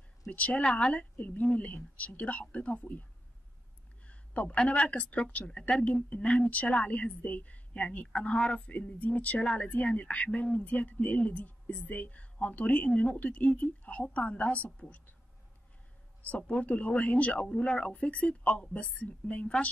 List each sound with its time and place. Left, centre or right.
0.3 s speech: left
16.3 s speech: left